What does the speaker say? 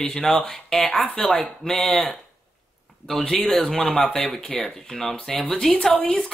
You know, and I feel like, man, Gogeta is one of my favorite characters, you know what I'm saying? Vegito, he's